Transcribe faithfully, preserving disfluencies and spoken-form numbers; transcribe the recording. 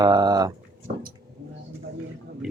Uh,